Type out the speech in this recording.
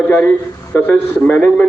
कर्मचारी तसेच मॅनेजमेंट.